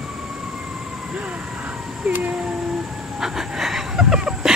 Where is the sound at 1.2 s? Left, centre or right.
Right.